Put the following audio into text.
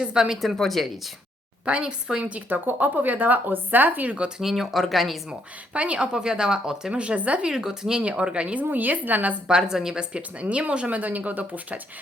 Z Wami tym podzielić. Pani w swoim TikToku opowiadała o zawilgotnieniu organizmu. Pani opowiadała o tym, że zawilgotnienie organizmu jest dla nas bardzo niebezpieczne. Nie możemy do niego dopuszczać.